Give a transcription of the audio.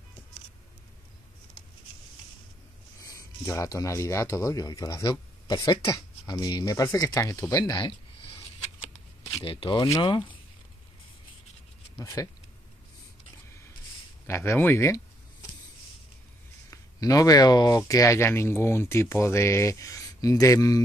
Yo la tonalidad, todo, yo las veo perfectas. A mí me parece que están estupendas, ¿eh? De tono, no sé. Las veo muy bien. No veo que haya ningún tipo de